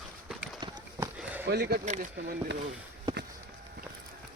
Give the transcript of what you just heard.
पलीकडनं दिसतं मंदिर.